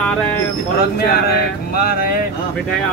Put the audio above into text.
आ रहा है, में आ रहा है, खंबा आ रहा है, मिठाई।